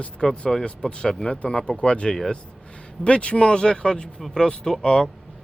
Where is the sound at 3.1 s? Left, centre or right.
Left.